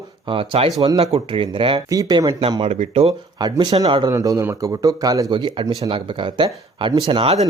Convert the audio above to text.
Choice 1 ಕೊಟ್ರಿ ಅಂದರೆ fee ಪೇಮೆಂಟ್ನ ಮಾಡಿಬಿಟ್ಟು ಅಡ್ಮಿಷನ್ ಆರ್ಡರ್ನ ಡೌನ್ಲೋಡ್ ಮಾಡ್ಕೊಬಿಟ್ಟು ಕಾಲೇಜ್ಗೆ ಹೋಗಿ ಅಡ್ಮಿಷನ್ ಆಗಬೇಕಾಗುತ್ತೆ. ಅಡ್ಮಿಷನ್ ಆದ.